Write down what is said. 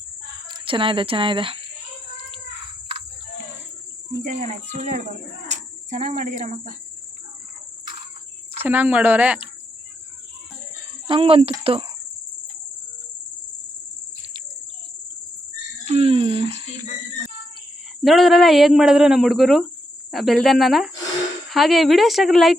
ಚೆನ್ನಾಗಿದೆ, ಚೆನ್ನಾಗಿದೆ. ನಿಜ ಚೆನ್ನಾಗಿ, ಸುಳ್ಳು ಹೇಳ್ಬಾರ್ದು. ಚೆನ್ನಾಗಿ ಮಾಡಿದ್ದೀರಾ ಮಕ್ಕಳ. ಚೆನ್ನಾಗಿ ಮಾಡೋರೆ. ನಂಗೊಂತಿತ್ತು. ನೋಡಿದ್ರಲ್ಲ ಹೇಗೆ ಮಾಡಿದ್ರು ನಮ್ಮ ಹುಡುಗರು ಬೆಲ್ದನ್ನನ. ಹಾಗೆ ವಿಡಿಯೋ ಇಷ್ಟ ಲೈಕ್.